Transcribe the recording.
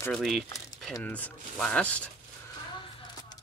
Girly pins last.